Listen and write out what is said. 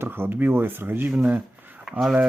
Trochę odbiło, jest trochę dziwny, ale